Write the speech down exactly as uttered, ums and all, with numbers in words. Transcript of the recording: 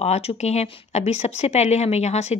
आ चुके हैं। अभी सबसे पहले हमें यहाँ से।